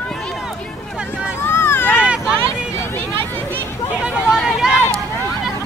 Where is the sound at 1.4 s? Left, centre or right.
Left.